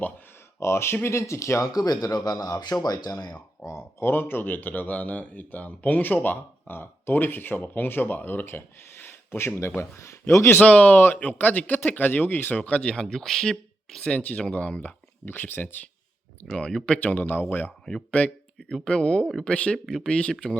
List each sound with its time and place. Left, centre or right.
0.6 s speech: left
3.6 s speech: left
10.6 s speech: left
15.2 s speech: left
16.6 s speech: centre
17.0 s speech: left